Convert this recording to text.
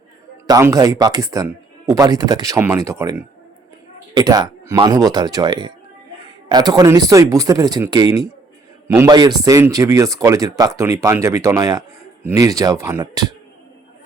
তামঘাই পাকিস্তান উপাধিতে তাকে সম্মানিত করেন। এটা মানবতার জয়। এতক্ষণে নিশ্চয়ই বুঝতে পেরেছেন কে ইনি। মুম্বাইয়ের সেন্ট জেভিয়ার্স কলেজের প্রাক্তনী পাঞ্জাবি তনয়া নীরজা ভানোট।